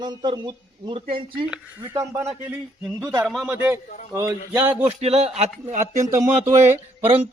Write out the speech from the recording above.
नंतर मूर्त्यांची विटंबना केली. हिंदू धर्मामध्ये या गोष्टीला अत्यंत महत्व आहे, परंतु.